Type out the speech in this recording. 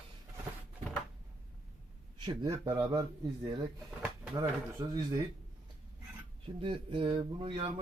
Şimdi hep beraber izleyerek, merak ediyorsanız izleyin. Şimdi bunu yarma